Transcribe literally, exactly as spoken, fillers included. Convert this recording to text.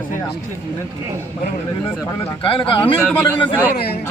आमची एक विनंती होती. विनंती विनंती काय नका, आम्ही तुम्हाला विनंती करू.